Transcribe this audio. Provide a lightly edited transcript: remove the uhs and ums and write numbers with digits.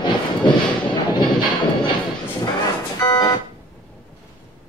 (no speech)